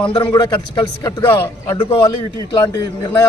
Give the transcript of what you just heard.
అందరం కూడా కలిసికట్టుగా అడ్డుకోవాలి ఇట్లాంటి నిర్ణయాలు.